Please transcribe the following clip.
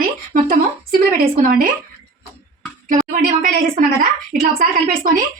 మొత్తము సిమ్లో పెట్టేసుకుందామండి. ఇట్లా ఇవ్వండి, వంకాయలు వేసేసుకున్నాం కదా, ఇట్లా ఒకసారి కలిపేసుకొని.